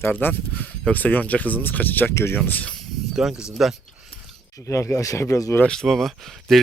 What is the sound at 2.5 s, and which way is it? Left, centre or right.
Speech, left.